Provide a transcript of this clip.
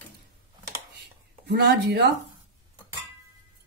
भुना जीरा।